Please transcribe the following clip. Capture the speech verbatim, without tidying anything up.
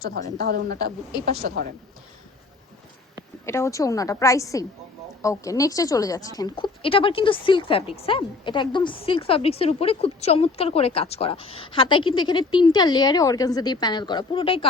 ধরেন তাহলে ওড়নাটা, এই পাশটা ধরেন। এটা হচ্ছে ওড়নাটা, প্রাইস সেম। ওকে, নেক্সটে চলে যাচ্ছেন। খুব এটা আবার কিন্তু সিল্ক ফ্যাব্রিক্স, হ্যাঁ, এটা একদম সিল্ক ফ্যাব্রিক্সের উপরে খুব চমৎকার করে কাজ করা। হাতায় কিন্তু এখানে তিনটা লেয়ারে অর্গানজা দিয়ে প্যানেল করা, পুরোটাই।